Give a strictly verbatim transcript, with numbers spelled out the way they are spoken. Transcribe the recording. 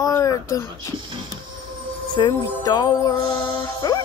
Family Dollar.